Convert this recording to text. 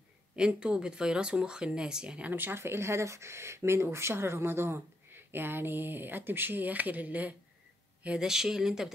انتوا بتفيرسوا مخ الناس. يعني أنا مش عارفه إيه الهدف من وفي شهر رمضان، يعني قدم شيء يا أخي لله. هي ده الشيء اللي انت.